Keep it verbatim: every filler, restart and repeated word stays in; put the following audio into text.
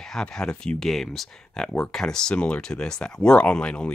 I have had a few games that were kind of similar to this that were online only.